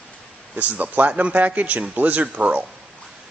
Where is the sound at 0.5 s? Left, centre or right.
Right.